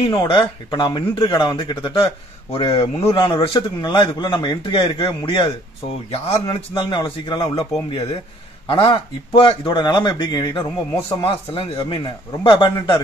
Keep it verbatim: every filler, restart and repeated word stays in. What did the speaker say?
குயினோட இப்ப நாம நின்று கடை வந்து கிட்டத்தட்ட ஒரு முந்நூறு நானூறு வருஷத்துக்கு முன்னெல்லாம் இதுக்குள்ள நம்ம என்ட்ரி ஆயிருக்கவே முடியாது. ஸோ யார் நினைச்சிருந்தாலுமே அவ்வளவு சீக்கிரம்லாம் உள்ள போக முடியாது. ஆனா இப்ப இதோட நிலைமை எப்படி கேட்டீங்கன்னா ரொம்ப மோசமா சில ஐ மீன் ரொம்ப அபேண்டன்டா இருக்கு.